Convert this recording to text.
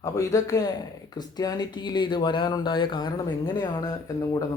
അപ്പോൾ ഇതൊക്കെ ക്രിസ്ത്യാനിറ്റിയിൽ ഇത് വരാനുണ്ടായ കാരണം എങ്ങനെയാണ് എന്നും കൂടെ.